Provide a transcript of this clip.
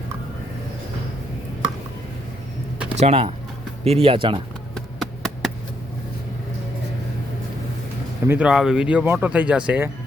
ચણા, પીરિયા ચણા. મિત્રો, આ વિડીયો મોટો થઈ જશે.